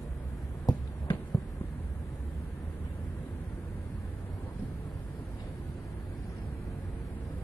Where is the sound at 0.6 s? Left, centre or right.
Left.